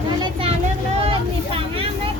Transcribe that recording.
เลยจ้า เลือกเลย นี่ปลางามเลย